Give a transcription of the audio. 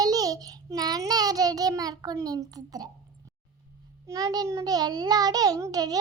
ನಾನೇ ರೆಡಿ ಮಾಡ್ಕೊಂಡು ನಿಂತಿದ್ರೆ. ನೋಡಿ ನೋಡಿ, ಎಲ್ಲಾರು ಹೆಂಗ್ ರೆಡಿ.